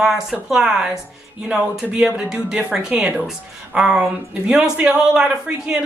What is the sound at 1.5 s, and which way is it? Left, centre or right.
Speech, right.